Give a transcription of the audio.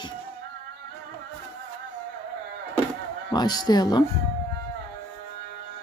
Başlayalım.